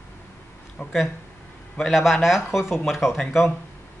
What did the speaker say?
Ok. Vậy là bạn đã khôi phục mật khẩu thành công.